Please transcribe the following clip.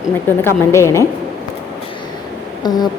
എന്നൊക്കെ ഒന്ന് കമൻറ്റ് ചെയ്യണേ.